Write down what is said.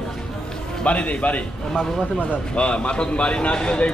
বাড়ি দেই, বাড়ি। মাগুর মাছের মাথা। হ্যাঁ, মাথা বাড়ি না দিলে যাই।